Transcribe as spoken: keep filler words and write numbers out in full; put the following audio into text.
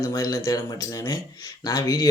அந்த மாதிரிலாம் தேட மாட்டேன் நான். நான் வீடியோ.